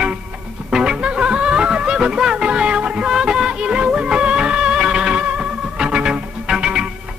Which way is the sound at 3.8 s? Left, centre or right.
Right.